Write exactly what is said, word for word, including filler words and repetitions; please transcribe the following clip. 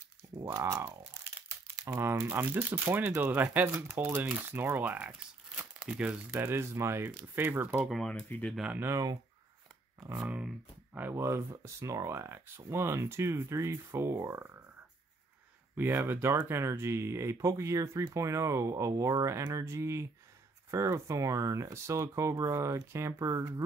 Wow. Um, I'm disappointed, though, that I haven't pulled any Snorlax, because that is my favorite Pokemon, if you did not know. Um, I love Snorlax. One, two, three, four. We have a Dark Energy, a Pokegear three point oh, Aurora Energy, Ferrothorn, Silicobra, Camper,